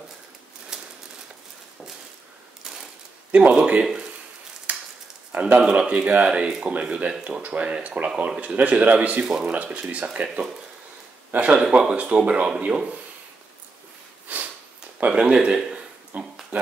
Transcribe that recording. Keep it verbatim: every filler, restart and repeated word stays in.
Di modo che andandolo a piegare, come vi ho detto, cioè con la colla eccetera eccetera, vi si forma una specie di sacchetto. Lasciate qua questo obbrobrio, poi prendete la